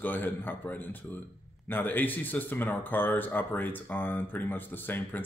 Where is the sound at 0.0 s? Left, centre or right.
Left.